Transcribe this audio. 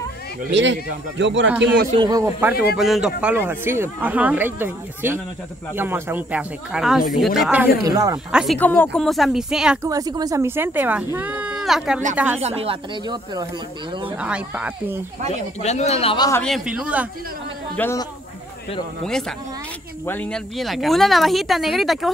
Mire, yo por aquí me voy a hacer un juego aparte, voy a poner dos palos así, palos rectos y así. Y vamos a hacer un pedazo de carne. Ah, sí, yo estoy esperando que lo abran. Así como San Vicente, así como en San Vicente va. Las carnitas. La me iba a traer yo, pero se me olvidó. Ay, papi. Yo ando una navaja bien filuda. Yo ando una... Pero con esta voy a alinear bien la carne. Una navajita negrita que vos